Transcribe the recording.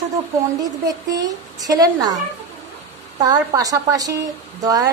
শুধু পণ্ডিত ব্যক্তি ছিলেন না, তার পাশাপাশি দয়া।